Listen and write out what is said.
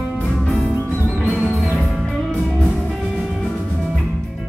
(no speech)